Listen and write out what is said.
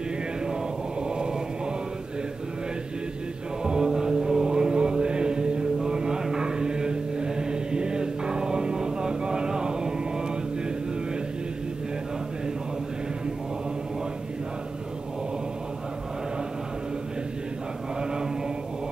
の方思うせすべし師匠多少の善主となるゆえ一層の宝思うせすべし捨てたての善本湧き出す方の宝なるべし宝も。